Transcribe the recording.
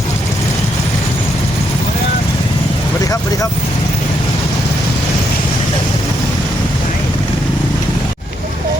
สวัสดีครับ สวัสดีครับ